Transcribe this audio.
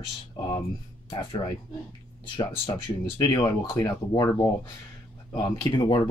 After I stop shooting this video, I will clean out the water bowl. Keeping the water